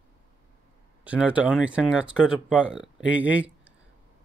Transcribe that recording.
Do you know the only thing that's good about EE?